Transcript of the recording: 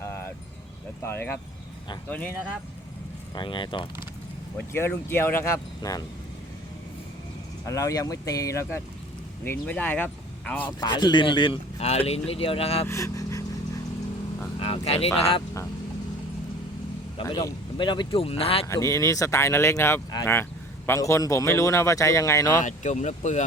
เดี๋ยวต่อเลยครับ อ่ะ ตัวนี้นะครับ ไปไงต่อ หัวเชื้อลุงเจียวนะครับ นั่น ถ้าเรายังไม่ตีเราก็ลินไม่ได้ครับ เอาฝา ลินลิน ลินนิดเดียวนะครับ แค่นี้นะครับ อ่ะ เราไม่ต้องไปจุ่มนะฮะ อันนี้สไตล์นาเล็กนะครับ อ่า นะบางคนผมไม่รู้นะว่าใช้ยังไงเนาะ จุ่มแล้วเปลือง